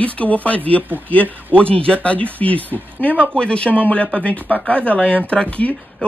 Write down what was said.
Isso que eu vou fazer, porque hoje em dia tá difícil. Mesma coisa, eu chamo a mulher pra vir aqui pra casa, ela entra aqui, eu